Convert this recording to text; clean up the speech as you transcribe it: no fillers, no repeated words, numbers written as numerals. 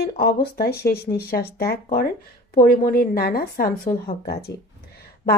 অবস্থায় শেষ নিঃশ্বাস ত্যাগ করেন পরীমনির নানা শামসুল হক গাজী।